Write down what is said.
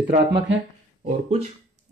चित्रात्मक हैं और कुछ